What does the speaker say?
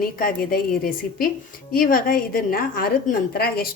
ಆಗಿದೆ ಈ ರೆಸಿಪಿ. ಇವಾಗ ಇದನ್ನು ಅರಿದ ನಂತರ ಎಷ್ಟು